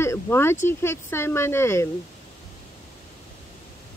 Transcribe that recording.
Why do you care to say my name?